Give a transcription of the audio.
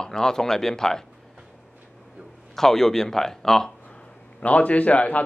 然后从哪边排？靠右边排啊。然后接下来它。